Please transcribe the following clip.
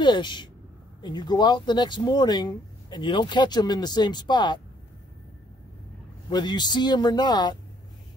Fish and you go out the next morning and you don't catch them in the same spot, whether you see them or not,